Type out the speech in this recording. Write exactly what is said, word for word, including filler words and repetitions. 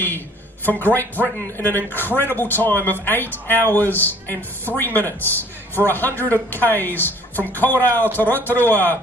From Great Britain in an incredible time of eight hours and three minutes for a hundred Ks from Kawerau to Rotorua.